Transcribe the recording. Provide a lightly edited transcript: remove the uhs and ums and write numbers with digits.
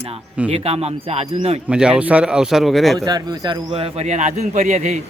हे काम आमचं अजूनही म्हणजे अवसार वगैरे येतात. अवसार बिवसार उभं पर्यंत अजून पर्यंत हे.